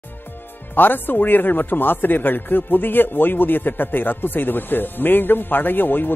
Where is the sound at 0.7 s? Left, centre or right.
Left.